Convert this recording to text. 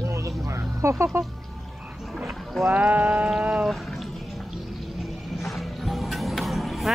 Wow.